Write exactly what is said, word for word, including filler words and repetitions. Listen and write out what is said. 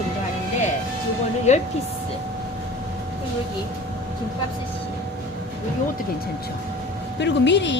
정도 하는데 요거는 열 피스. 그리고 여기 김밥 스시. 요것도 괜찮죠. 그리고 미리.